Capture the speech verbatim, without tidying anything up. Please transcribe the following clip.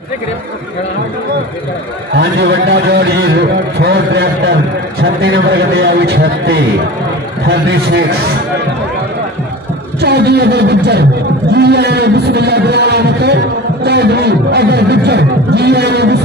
हाँ जी, वड्डा जोड़ जी, फोर ट्रैक्टर छत्ती नंबर गड्डी आ गई, छत्ती थर्टी सिक्स। चौधरी अजहर गुज्जर जी आया, बिस्मिल्लाह। चौधरी अजहर गुज्जर जी आया।